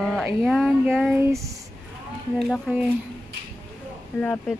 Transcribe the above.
Ayan guys. Lalaki. Malapit.